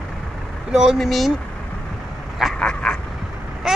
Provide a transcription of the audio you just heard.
You know what I mean?